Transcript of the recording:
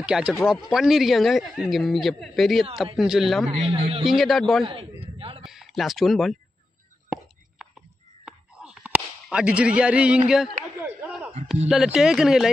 கேட்சை drop பண்ணியிருக்காங்க. இங்கே மிக பெரிய தப்புன்னு சொல்லலாம். இங்கே dot ball. Last one ball அடிச்சிருக்காரு. இங்கே நல்ல டேக்குனுங்க.